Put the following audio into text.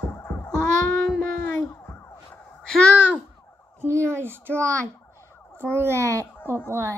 Oh my. How can you just drive through that or what?